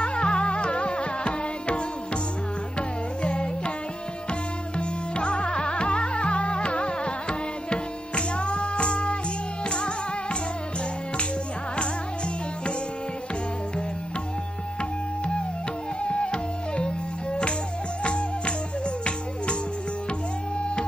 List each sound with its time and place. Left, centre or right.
0.0 s music: left
3.2 s music: left
14.8 s tabla: left
16.0 s music: left